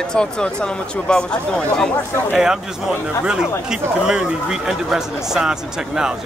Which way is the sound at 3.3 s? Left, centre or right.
Centre.